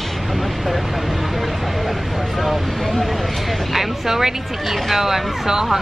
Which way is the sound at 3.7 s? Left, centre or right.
Centre.